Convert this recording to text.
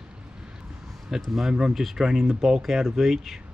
At the moment I'm just draining the bulk out of each.